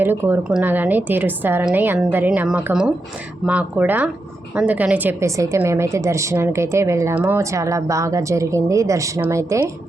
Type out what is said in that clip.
కోరుకున్నా కానీ తీరుస్తారని అందరి నమ్మకము మాకు కూడా. అందుకని చెప్పేసి అయితే మేమైతే దర్శనానికి అయితే వెళ్ళాము. చాలా బాగా జరిగింది దర్శనం అయితే.